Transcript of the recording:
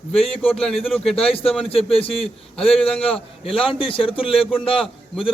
1000 కోట్ల నిధులు కేటాయిస్తామని చెప్పేసి, అదేవిధంగా ఎలాంటి షరతులు లేకుండా.